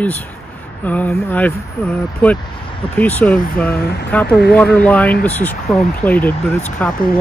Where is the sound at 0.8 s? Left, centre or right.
Centre.